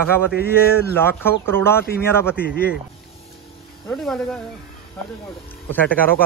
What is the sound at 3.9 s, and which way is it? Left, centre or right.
Speech, centre.